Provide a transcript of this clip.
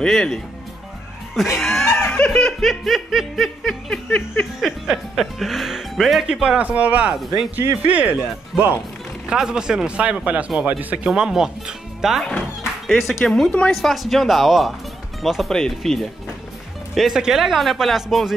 Ele. Vem aqui, palhaço malvado. Vem aqui, filha. Bom, caso você não saiba, palhaço malvado, isso aqui é uma moto, tá? Esse aqui é muito mais fácil de andar, ó. Mostra pra ele, filha. Esse aqui é legal, né, palhaço bonzinho?